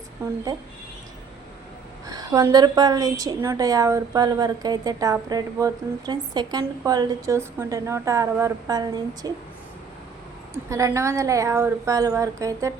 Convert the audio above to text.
చూసుకుంటే 100 రూపాయల నుంచి 150 రూపాయల వరకు అయితే టాప్ రేట్ పోతుంది friends. Second quality చూసుకుంటే 160 రూపాయల నుంచి 250 రూపాయల వరకు అయితే.